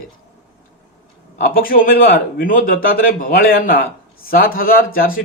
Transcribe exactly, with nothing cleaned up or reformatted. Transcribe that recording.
अपक्ष उमेदवार विनोद दत्तात्रय भवाळे यांना सात हजार चारशे.